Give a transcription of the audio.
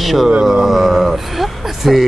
C'est.